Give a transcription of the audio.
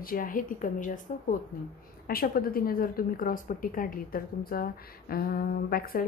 जी आहे ती कमी जास्त होत नाही. अशा पद्धतीने जर तुम्ही क्रॉसपट्टी काढली तर तुमचा बॅकसाईड.